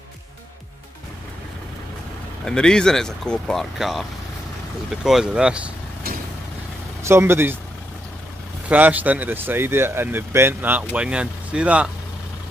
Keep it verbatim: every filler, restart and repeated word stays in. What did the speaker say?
And the reason it's a Copart car is because of this. Somebody's crashed into the side of it and they've bent that wing in. See that?